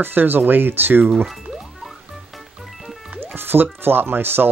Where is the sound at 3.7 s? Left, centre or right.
Right.